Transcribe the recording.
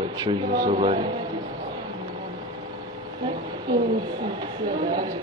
Treasures already. Inizio.